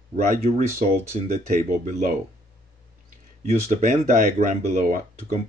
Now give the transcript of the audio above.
Write your results in the table below. Use the Venn diagram below to